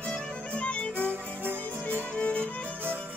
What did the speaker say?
(no speech)